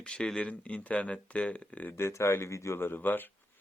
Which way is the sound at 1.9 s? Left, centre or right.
Left.